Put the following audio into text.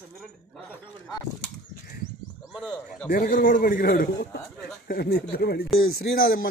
దినకర్ కూడా పనికిరాడు. మీ ఇద్దరు పనికి. శ్రీనాథ్.